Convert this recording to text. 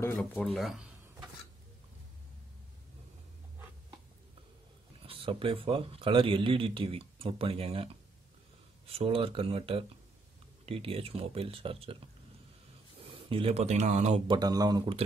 இதில் போடல. Supply for colour LED TV note பண்ணிக்கோங்க. Solar converter, DTH mobile charger. இதிலே பார்த்தீங்கன்னா ஆன் ஆஃப் பட்டன்லாம் ஒன்று கொடுத்துருக்காங்க.